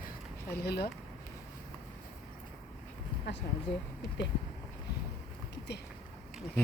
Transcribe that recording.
তাহলে হলো আসা যে কিতে কিতে।